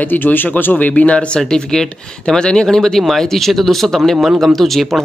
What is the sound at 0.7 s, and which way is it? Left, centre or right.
Speech, left.